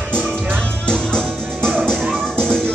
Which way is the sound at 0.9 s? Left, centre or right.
Left.